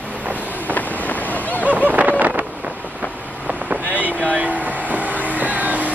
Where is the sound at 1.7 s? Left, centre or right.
Right.